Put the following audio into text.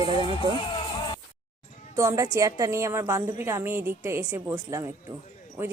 জানো তো। তো আমরা চেয়ারটা নিয়ে আমার বান্ধবীরা আমি এই দিকটা এসে বসলাম একটু। ওই।